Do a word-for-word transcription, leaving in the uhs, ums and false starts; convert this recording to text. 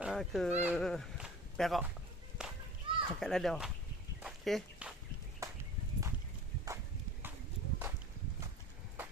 Ke Perak. Angkat lada. Okey.